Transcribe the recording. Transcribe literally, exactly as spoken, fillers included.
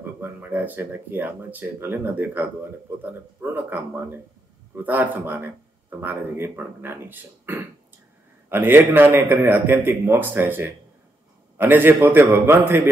ભગવાન મળ્યા છે, નક્કી આમ જ છે, ભલે ન દેખાતું, અને પોતાને પૂર્ણ કામ માને, કૃતાર્થ માને, તો મહારાજ એ પણ જ્ઞાની છે. અને એ જ્ઞાને કરીને આત્યંતિક મોક્ષ થાય છે. અને જે પોતે ભગવાન થઈ.